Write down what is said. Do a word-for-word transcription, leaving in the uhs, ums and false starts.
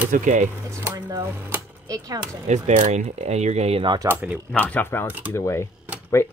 It's okay. It's fine though. It counts anyway. It's bearing, and you're gonna get knocked off any knocked off balance either way. Wait.